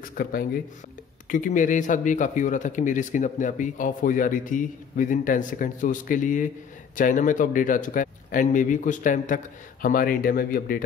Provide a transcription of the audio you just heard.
कर पाएंगे, क्योंकि मेरे साथ भी काफ़ी हो रहा था कि मेरी स्क्रीन अपने आप ही ऑफ हो जा रही थी with in 10 seconds. तो उसके लिए चाइना में तो अपडेट आ चुका है and may be कुछ टाइम तक हमारे इंडिया में भी अपडेट।